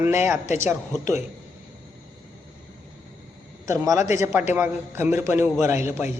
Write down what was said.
अन्याय अत्याचार होतोय तर मला त्याच्या पाठीमागं खंबीरपणे उभं राहिलं पाहिजे.